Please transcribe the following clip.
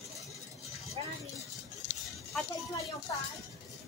Alrighty. I take somebody on 5.